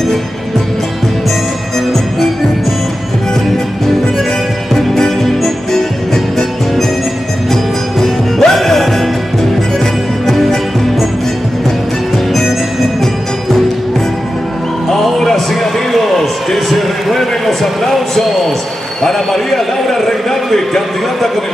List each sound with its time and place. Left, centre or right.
4.7 s music: centre
8.0 s music: centre
8.5 s music: centre
15.1 s a sound: centre